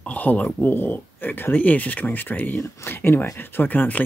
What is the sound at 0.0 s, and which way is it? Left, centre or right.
Speech, left.